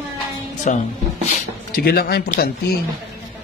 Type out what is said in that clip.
So, sige lang, ay, importante.